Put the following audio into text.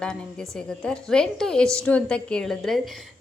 ನಿಮಗೆ ಸಿಗುತ್ತೆ. ರೆಂಟು ಎಷ್ಟು ಅಂತ ಕೇಳಿದ್ರೆ.